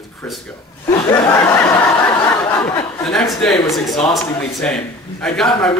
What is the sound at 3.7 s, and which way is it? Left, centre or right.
Speech, centre.